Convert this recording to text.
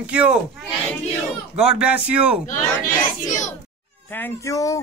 Thank you. Thank you. God bless you. God bless you. Thank you.